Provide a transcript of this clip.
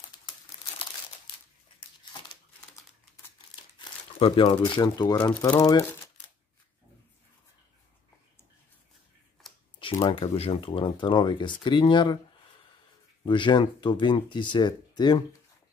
Poi abbiamo la 249, ci manca 249 che è Skriniar, 227.